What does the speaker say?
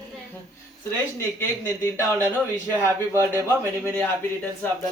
Suresh, నీ cake నేను తింటా ఉన్నాను. Wish happy birthday బా, many many happy returns of the.